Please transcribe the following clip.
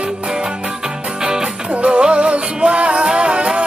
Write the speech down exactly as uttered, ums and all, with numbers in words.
Those wild.